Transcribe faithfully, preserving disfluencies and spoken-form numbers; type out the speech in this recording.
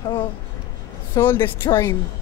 Oh, soul destroying.